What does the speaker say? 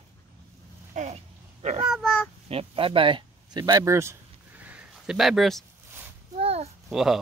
Bye-bye. Yep, bye-bye. Say bye, Bruce. Say bye, Bruce. Whoa. Whoa.